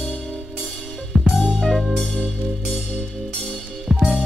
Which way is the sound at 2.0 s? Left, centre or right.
Left.